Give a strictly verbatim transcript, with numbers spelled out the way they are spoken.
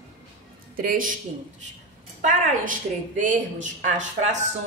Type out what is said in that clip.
três quintos. Para escrevermos as frações,